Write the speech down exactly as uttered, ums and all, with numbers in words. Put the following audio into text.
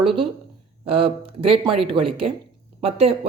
ತೊಳೆದು ಗ್ರೇಟ್ ಮಾಡಿ ಇಟ್ಕೊಳ್ಳಿಕ್ಕೆ. ಮತ್ತು.